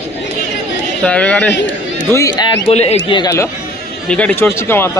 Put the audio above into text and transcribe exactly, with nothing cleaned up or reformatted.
টাইব্রেকারে দুই এক গোলে এগিয়ে গেল বিঘাটি চর্চিকা মাতা।